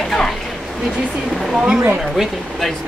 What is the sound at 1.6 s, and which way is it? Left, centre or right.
Speech, right.